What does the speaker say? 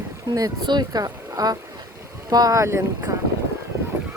Не цойка, а палінка.